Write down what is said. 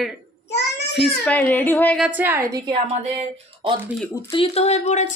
Fish fry ready হয়ে গেছে, আর এদিকে আমাদের অদ্ভি উত্তেজিত হয়ে পড়েছে।